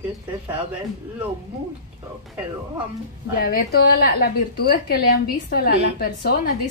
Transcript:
Que usted sabe lo mucho que lo amo. Ya ve todas las virtudes que le han visto las personas.